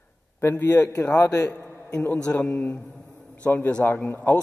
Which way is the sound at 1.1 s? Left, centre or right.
Left.